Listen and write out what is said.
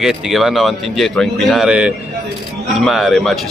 Traghetti che vanno avanti e indietro a inquinare il mare, ma ci